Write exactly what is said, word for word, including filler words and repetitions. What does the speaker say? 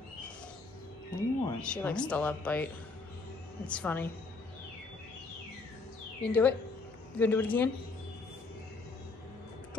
What do you want? She likes to love bite. It's funny. You can do it? You gonna do it again?